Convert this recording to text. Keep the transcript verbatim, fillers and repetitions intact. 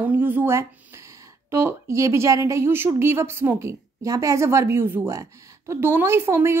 Use हुआ है, तो ये भी जेरेंड है। You should give up smoking, यहाँ पे as a verb use हुआ है। तो दोनों ही फॉर्म में।